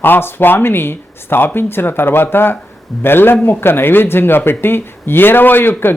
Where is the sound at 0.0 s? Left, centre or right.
Left.